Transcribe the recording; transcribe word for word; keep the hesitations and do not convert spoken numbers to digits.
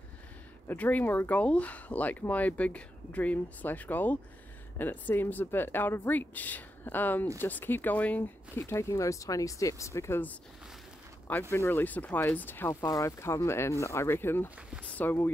A dream or a goal, like my big dream slash goal, and it seems a bit out of reach, um, just keep going, keep taking those tiny steps, because I've been really surprised how far I've come, and I reckon so will you.